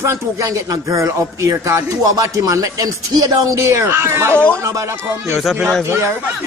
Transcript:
From two can get no girl up here, cause two a batty man make them stay down there. But nobody come Yo, what's happening up here.